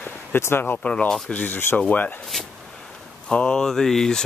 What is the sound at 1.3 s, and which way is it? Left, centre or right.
Speech, left.